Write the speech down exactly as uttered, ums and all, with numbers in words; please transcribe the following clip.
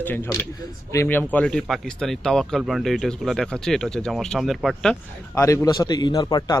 Change হবে। Premium কোয়ালিটির পাকিস্তানি তাওয়াক্কাল ব্র্যান্ডের এই ড্রেসগুলো দেখাচ্ছি। এটা হচ্ছে জামার সামনের পার্টটা, আর এগুলোর সাথে ইনার পার্টটা।